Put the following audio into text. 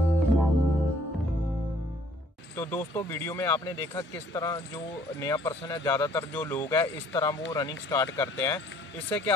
तो दोस्तों वीडियो में आपने देखा किस तरह जो नया पर्सन है, ज़्यादातर जो लोग हैं इस तरह वो रनिंग स्टार्ट करते हैं। इससे क्या